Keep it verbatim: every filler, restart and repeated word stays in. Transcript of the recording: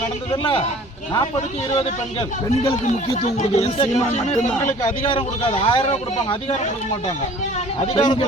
நடந்ததில்ல, நாற்பதுக்கு இருபது பெண்கள். பெண்களுக்கு முக்கியத்துவம் கொடுக்கிறது எந்த சீமான் மட்டும்தான். கட்சியுமே பெண்களுக்கு அதிகாரம் கொடுக்காது. ஆயிரம் ரூபாய் கொடுப்பாங்க, அதிகாரம் கொடுக்க மாட்டாங்க. அதிகாரம்.